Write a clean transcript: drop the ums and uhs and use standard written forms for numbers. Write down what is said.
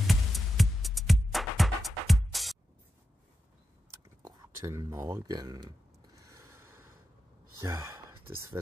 Guten Morgen. Ja, das Wetter.